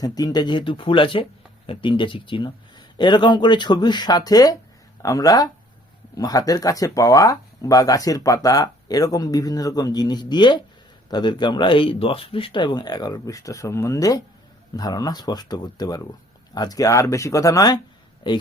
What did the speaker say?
তিনটা যেহেতু ফুল আছে, তিনটে ঠিক চিহ্ন। এরকম করে ছবির সাথে আমরা হাতের কাছে পাওয়া বা গাছের পাতা এরকম বিভিন্ন রকম জিনিস দিয়ে তাদেরকে আমরা এই 10 পৃষ্ঠা এবং 11 পৃষ্ঠা সম্বন্ধে ধারণা স্পষ্ট করতে পারবো। আজকে আর বেশি কথা নয়। এই।